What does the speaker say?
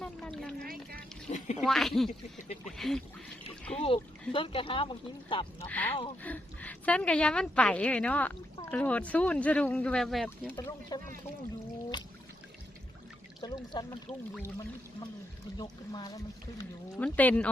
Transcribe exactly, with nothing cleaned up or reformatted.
นั่นนั่นนั่น ไหว กูต้นกระห้าบางทีตับเนาะเอ้า สั้นกับยามันไปเลยเนาะโหลดสู้นสะดุงอยู่แบบแบบอยู่ ตะลุงฉันมันทุ่งอยู่ ตะลุงฉันมันทุ่งอยู่มันมันยกขึ้นมาแล้วมันขึ้นอยู่ มันเต้น.